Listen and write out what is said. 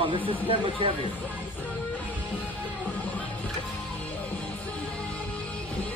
This is Ken Champion.